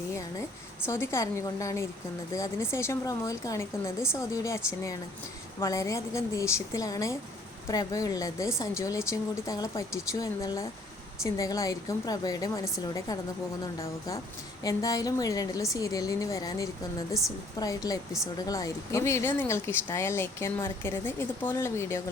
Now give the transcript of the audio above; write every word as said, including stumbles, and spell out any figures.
ആണ്. സോദി കരഞ്ഞുകൊണ്ടാണ് ഇരിക്കുന്നത്. അതിനുശേഷം പ്രൊമോയിൽ കാണിക്കുന്നത് സോദിയുടെ അച്ഛനെയാണ്. വളരെയധികം ദേഷ്യത്തിലാണ് പ്രഭയുള്ളത്. സഞ്ജു ലച്ചും കൂടി തങ്ങളെ പറ്റിച്ചു എന്നുള്ള ചിന്തകളായിരിക്കും പ്രഭയുടെ മനസ്സിലൂടെ കടന്നു പോകുന്നുണ്ടാവുക. എന്തായാലും മിഴിരണ്ടിലും സീരിയലിന് വരാനിരിക്കുന്നത് സൂപ്പറായിട്ടുള്ള എപ്പിസോഡുകളായിരിക്കും. ഈ വീഡിയോ നിങ്ങൾക്ക് ഇഷ്ടമായാൽ ലൈക്ക് ചെയ്യാൻ മറക്കരുത്. ഇതുപോലുള്ള വീഡിയോകൾ.